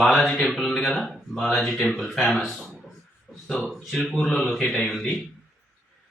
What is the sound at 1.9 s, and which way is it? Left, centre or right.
Speech, centre.